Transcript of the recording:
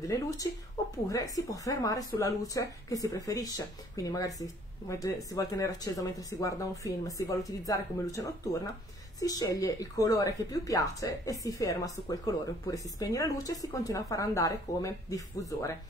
Delle luci, oppure si può fermare sulla luce che si preferisce, quindi magari si vuole tenere acceso mentre si guarda un film, si vuole utilizzare come luce notturna, si sceglie il colore che più piace e si ferma su quel colore, oppure si spegne la luce e si continua a far andare come diffusore.